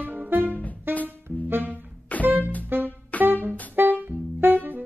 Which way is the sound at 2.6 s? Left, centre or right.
Right.